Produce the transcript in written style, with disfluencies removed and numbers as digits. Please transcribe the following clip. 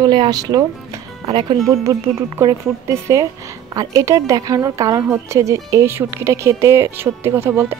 চলে আসলো। আর এখন বুট বুট বুট বুট করে ফুটতেছে। আর এটার দেখানোর কারণ হচ্ছে যে এই শুটকিটা খেতে সত্যি কথা বলতে